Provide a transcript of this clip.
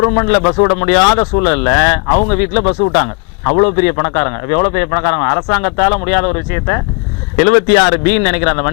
கவர்மெண்ட்டில் பஸ் விட முடியாத சூழலில் அவங்க வீட்டில் பஸ் விட்டாங்க. அவ்வளோ பெரிய பணக்காரங்க. எவ்வளோ பெரிய பணக்காரங்க, அரசாங்கத்தால் முடியாத ஒரு விஷயத்தை 76Bன்னு நினைக்கிற அந்த.